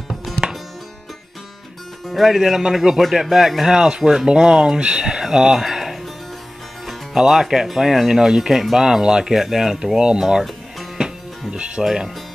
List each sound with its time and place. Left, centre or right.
0.1 s music: centre
2.0 s speech: centre
3.0 s speech: centre; by 5.2 s right
5.2 s a sound: centre
7.2 s speech: centre
8.8 s speech: centre
9.9 s speech: right
11.5 s speech: right
11.8 s speech: centre